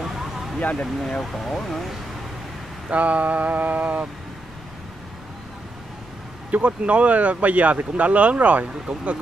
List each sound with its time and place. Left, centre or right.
0.0 s a sound: centre
0.6 s speech: left
1.2 s speech: centre
2.9 s speech: right
6.5 s speech: right